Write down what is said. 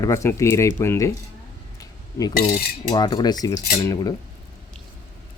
100% clear అయిపోయింది. మీకు water కూడా వేసి చూపిస్తానండి ఇప్పుడు.